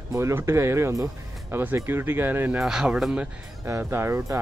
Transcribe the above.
മുകളിലോട്ട് കയറി വന്നു. അപ്പോൾ സെക്യൂരിറ്റിക്കാരൻ എന്നെ അവിടെ നിന്ന് താഴോട്ട്.